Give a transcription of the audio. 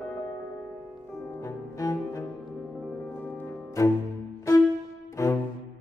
(no speech)